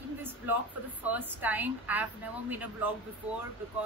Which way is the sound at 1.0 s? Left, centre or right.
Centre.